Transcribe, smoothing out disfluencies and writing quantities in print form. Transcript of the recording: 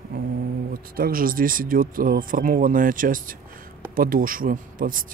Вот. Также здесь идет формованная часть подошвы под